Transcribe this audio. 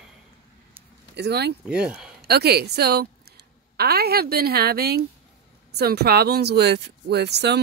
Is it going? Yeah. Okay, so I have been having some problems with some